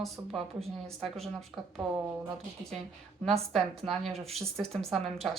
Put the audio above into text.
Osoba, a później jest tak, że na przykład na drugi dzień następna, nie, że wszyscy w tym samym czasie.